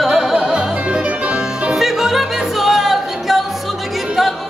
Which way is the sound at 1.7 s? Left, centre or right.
Centre.